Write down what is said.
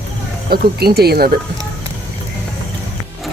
Cooking ചെയ്യുന്നത്.